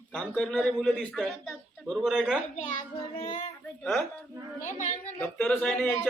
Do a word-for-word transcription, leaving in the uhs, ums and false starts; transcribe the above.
काम करणारे मुलं दिसत आहे, बरोबर आहे का? हा? दप्तरच आहे ना यांच्या.